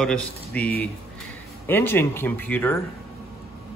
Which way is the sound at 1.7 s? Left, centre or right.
Centre.